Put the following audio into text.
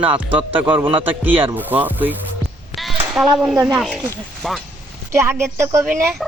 আত্মহত্যা করবো না তা কি আর ক তুই? তালা বন্ধু, আমি আসতেছি, তুই আগের তো কবি না।